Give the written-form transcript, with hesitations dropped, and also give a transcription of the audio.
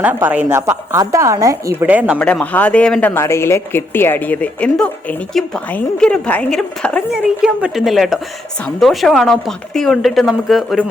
പറയുന്നത്. അപ്പം അതാണ് ഇവിടെ നമ്മുടെ മഹാദേവന്റെ നടയിലെ കെട്ടിയാടിയത്. എന്തോ എനിക്ക് ഭയങ്കര ഭയങ്കര പറഞ്ഞറിയിക്കാൻ പറ്റുന്നില്ല കേട്ടോ. സന്തോഷമാണോ ഭക്തി കൊണ്ടിട്ട് നമുക്ക് ഒരു